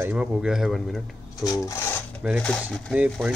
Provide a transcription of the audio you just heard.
Time up हो गया है 1 मिनट। तो मैंने कुछ इतने पॉइंट।